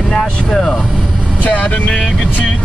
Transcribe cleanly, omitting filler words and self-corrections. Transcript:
Nashville. Chattanooga.